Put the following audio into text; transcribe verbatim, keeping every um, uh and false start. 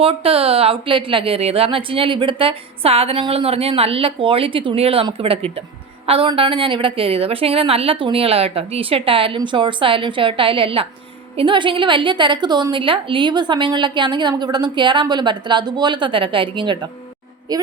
Import ഔട്ട്ലെറ്റിലാണ് കയറിയത്. കാരണം വെച്ച് കഴിഞ്ഞാൽ ഇവിടുത്തെ സാധനങ്ങളെന്ന് പറഞ്ഞാൽ നല്ല ക്വാളിറ്റി തുണികൾ നമുക്കിവിടെ കിട്ടും. അതുകൊണ്ടാണ് ഞാൻ ഇവിടെ കയറിയത്. പക്ഷേ ഇങ്ങനെ നല്ല തുണികളാണ് കേട്ടോ. ടീഷർട്ടായാലും ഷോർട്സ് ആയാലും ഷർട്ടായാലും എല്ലാം. ഇന്ന് പക്ഷേ എങ്കിൽ വലിയ തിരക്ക് തോന്നുന്നില്ല. ലീവ് സമയങ്ങളിലൊക്കെ ആണെങ്കിൽ നമുക്ക് ഇവിടെ ഒന്നും കയറാൻ പോലും പറ്റത്തില്ല, അതുപോലത്തെ തിരക്കായിരിക്കും കേട്ടോ. ഇവിടെ.